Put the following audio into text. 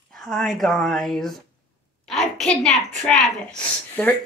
Hi, guys. I've kidnapped Travis. There.